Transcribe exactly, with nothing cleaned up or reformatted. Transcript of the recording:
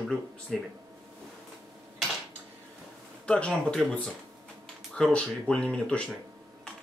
Люблю с ними. Также нам потребуется хороший и более-менее точный.